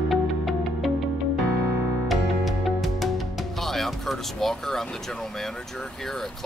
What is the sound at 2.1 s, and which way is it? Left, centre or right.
Music, centre.